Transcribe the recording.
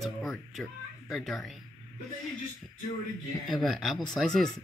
Or dairy. But then you just do it again. About apple slices.